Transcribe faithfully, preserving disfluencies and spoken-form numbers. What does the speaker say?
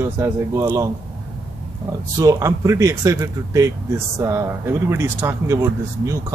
As I go along. Uh, so I'm pretty excited to take this. Uh, everybody is talking about this new car.